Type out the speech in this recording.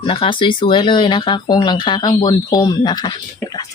นะคะ สวยๆเลยนะคะ โครงหลังคาข้างบนพรมนะคะ